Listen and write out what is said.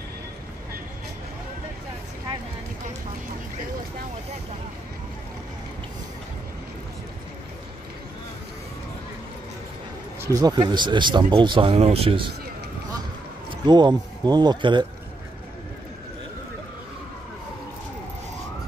She's looking at this Istanbul sign, I know she is. Go on, go and look at it.